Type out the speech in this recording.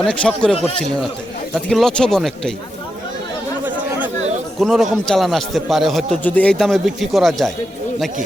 অনেক শখ করে করছিলেন, তাতে কি লস হবে অনেকটাই? কোনো রকম চালান আসতে পারে হয়তো যদি এই দামে বিক্রি করা যায় নাকি?